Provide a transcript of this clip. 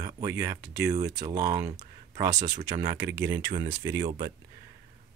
What you have to do, it's a long process which I'm not going to get into in this video, but